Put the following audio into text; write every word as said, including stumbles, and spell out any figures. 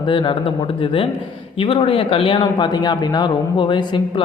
வந்து நடந்து முடிஞ்சுது. இவருடைய கல்யாணம் பார்த்தீங்க அப்படின்னா ரொம்பவே சிம்பிளாக.